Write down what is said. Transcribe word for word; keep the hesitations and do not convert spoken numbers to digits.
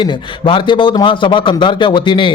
भारतीय बौद्ध महासभा कंधारच्या वतीने.